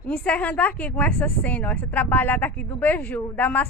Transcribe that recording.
Encerrando aqui com essa cena, ó, essa trabalhada aqui do beiju, da massa.